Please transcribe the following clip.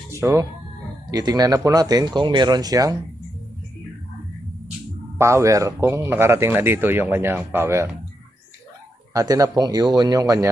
So, titingnan na po natin kung meron siyang power, kung nakarating na dito yung kanyang power. Atin na pong i-on yung kanyang